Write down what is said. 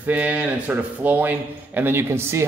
Thin and sort of flowing, and then you can see